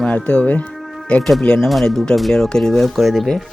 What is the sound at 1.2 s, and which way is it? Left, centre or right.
Speech, centre.